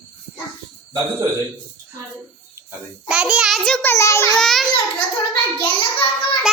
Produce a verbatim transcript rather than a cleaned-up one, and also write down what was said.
દાદી તો છે. દાદી આજુ પલાવ્યા. થોડો.